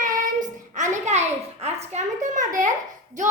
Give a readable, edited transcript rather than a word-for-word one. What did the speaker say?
Friends, আমি কাইফ। আজকে আমি তোমাদের।